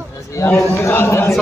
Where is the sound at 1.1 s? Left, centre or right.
Left.